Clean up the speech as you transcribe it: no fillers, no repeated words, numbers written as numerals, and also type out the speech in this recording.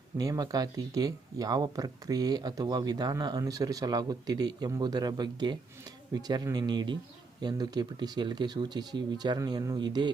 ನೇಮಕಾತಿಗೆ ಯಾವ ಪ್ರಕ್ರಿಯೆ ಅಥವಾ ವಿಧಾನ ಅನುಸರಿಸಲಾಗುತ್ತಿದೆ ಎಂಬುದರ ಬಗ್ಗೆ ವಿವರಣೆ ನೀಡಿ ಎಂದು ಕೆಪಿಟಿಸಿಎಲ್ಗೆ ಸೂಚಿಸಿ ವಿಚಾರಣೆಯನ್ನು ಇದೇ.